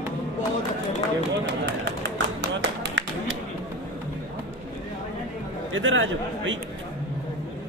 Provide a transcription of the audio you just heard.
इधर आ जाओ भाई।